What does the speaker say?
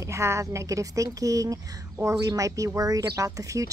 Have negative thinking, or we might be worried about the future.